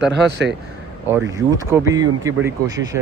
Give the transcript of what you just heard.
तरह से, और यूथ को भी उनकी बड़ी कोशिश है।